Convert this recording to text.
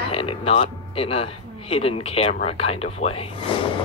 And not in a hidden camera kind of way.